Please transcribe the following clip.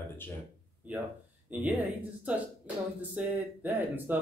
The gym. Yep. And yeah, he just touched, you know, he just said that and stuff.